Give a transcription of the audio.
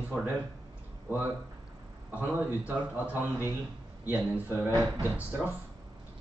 Fordel. Og han har uttalt at han vil gjeninnføre dødsstraff.